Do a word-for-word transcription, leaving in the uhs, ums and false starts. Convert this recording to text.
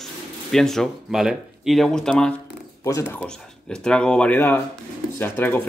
Pienso, ¿vale? Y les gusta más, pues estas cosas. Les traigo variedad, se las traigo.